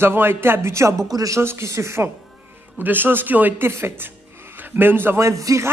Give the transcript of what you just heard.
Nous avons été habitués à beaucoup de choses qui se font ou de choses qui ont été faites. Mais nous avons un virage.